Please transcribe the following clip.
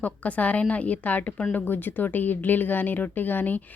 ఒక్కసారైనా ఈ తాటిపండు గుజ్జుతోటి ఇడ్లీలు కానీ రొట్టి కానీ.